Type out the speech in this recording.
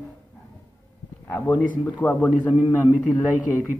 Abòne si nou potko abòne zanmi m, mete like epi.